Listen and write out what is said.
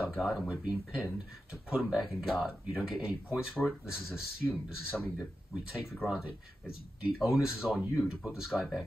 Our guard and we're being pinned, to put him back in guard. You don't get any points for it. This is assumed. This is something that we take for granted. The onus is on you to put this guy back.